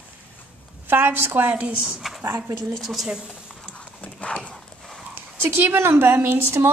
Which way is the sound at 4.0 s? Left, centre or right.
Left.